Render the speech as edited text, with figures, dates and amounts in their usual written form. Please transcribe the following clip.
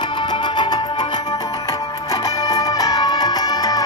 (no speech)